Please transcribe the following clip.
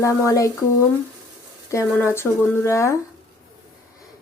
আসসালামু আলাইকুম, কেমন আছো বন্ধুরা?